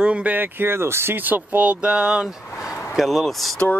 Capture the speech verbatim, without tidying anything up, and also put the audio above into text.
Room back here, those seats will fold down. Got a little storage.